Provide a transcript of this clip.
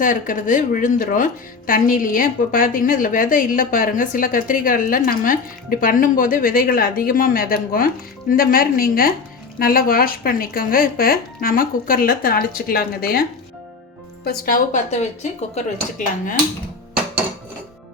இருக்கிறது விழுந்துடும் தண்ணிலேயே. இப்போ பார்த்தீங்கன்னா இதில் விதை இல்லை பாருங்கள். சில கத்திரிக்காயில் நம்ம இப்படி பண்ணும்போது விதைகள் அதிகமாக மிதங்கும். இந்த மாதிரி நீங்கள் நல்லா வாஷ் பண்ணிக்கோங்க. இப்போ நம்ம குக்கரில் தாளிச்சுக்கலாங்க இதைய. இப்போ ஸ்டவ் பற்ற வச்சு குக்கர் வச்சுக்கலாங்க.